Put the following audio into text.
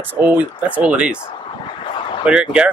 That's all it is. What do you reckon, Gareth?